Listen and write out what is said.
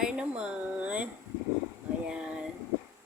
Naman. Ayan.